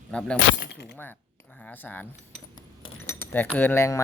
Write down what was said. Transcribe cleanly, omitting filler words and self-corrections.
รับแรงบิดที่สูงมากมหาศาล แต่เกินแรง